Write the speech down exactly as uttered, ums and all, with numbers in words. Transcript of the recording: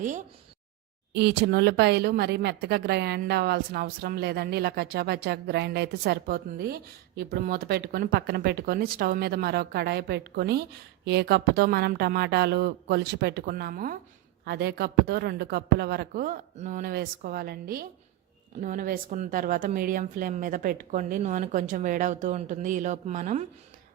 ఈ చిన్నుల్లిపాయలు మరి మెత్తగా గ్రైండ్ అవ్వాల్సిన అవసరం లేదండి. ఇలా కచ్చాపచ్చా గ్రైండ్ అయితే సరిపోతుంది. ఇప్పుడు మూత పెట్టుకొని పక్కన పెట్టుకొని స్టవ్ మీద మరొక కడాయి పెట్టుకొని ఏ కప్పుతో మనం టమాటాలు కొలిచి పెట్టుకున్నామో అదే కప్పుతో రెండు కప్పుల వరకు నూనె వేసుకోవాలండి. నూనె వేసుకున్న తర్వాత మీడియం ఫ్లేమ్ మీద పెట్టుకోండి. నూనె కొంచెం వేడవుతూ ఉంటుంది. ఈలోపు మనం